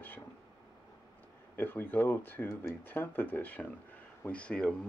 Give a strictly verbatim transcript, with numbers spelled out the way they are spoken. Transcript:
If we go to the tenth edition, we see a